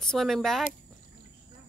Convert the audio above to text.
Swimming back.